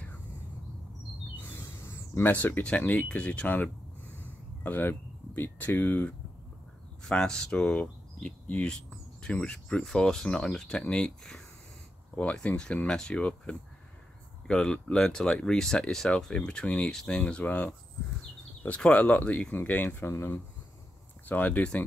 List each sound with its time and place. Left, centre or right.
1.6 s a sound: left
2.2 s speech: left
7.1 s speech: centre
12.2 s speech: left
17.5 s speech: left
18.8 s speech: left
20.1 s speech: left
21.3 s speech: left